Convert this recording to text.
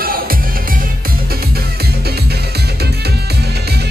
(no speech)